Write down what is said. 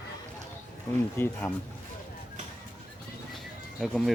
ไม่มีที่ทำ แล้วก็ไม่